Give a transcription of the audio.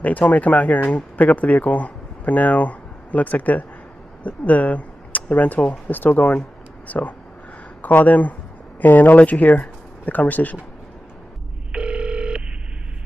They told me to come out here and pick up the vehicle, but now it looks like the rental is still going. So call them and I'll let you hear the conversation.